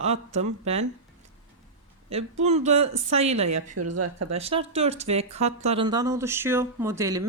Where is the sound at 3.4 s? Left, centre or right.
Right.